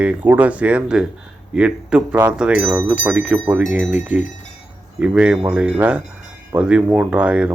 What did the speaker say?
கூட சேர்ந்து 8 பிரார்த்தனைகளை வந்து படிக்க போகிறீங்க. இன்றைக்கி இமயமலையில் 13,000.